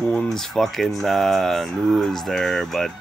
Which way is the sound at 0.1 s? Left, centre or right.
Centre.